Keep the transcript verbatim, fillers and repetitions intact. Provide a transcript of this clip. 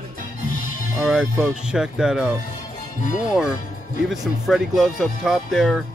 All right, folks, check that out. More, even some Freddy gloves up top there.